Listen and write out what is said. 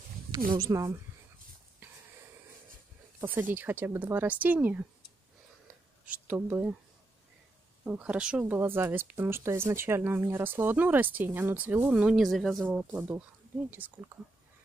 Нужно посадить хотя бы два растения, чтобы хорошо была завязь, потому что изначально у меня росло одно растение, оно цвело, но не завязывало плодов. Видите, сколько?